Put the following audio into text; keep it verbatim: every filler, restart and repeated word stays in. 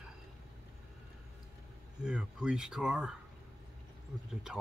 Yeah, police car. Look at the top.